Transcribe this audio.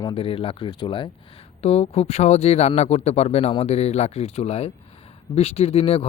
আমাদের এই লাকড়ির চুলায়। তো খুব সহজেই রান্না করতে পারবেন আমাদের এই লাকড়ির চুলায়। বৃষ্টির দিনে।